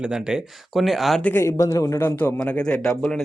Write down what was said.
లేదంటే కొన్ని ఆర్థిక ఇబ్బందులు ఉండడంతో మనకైతే డబ్బులు అనేది.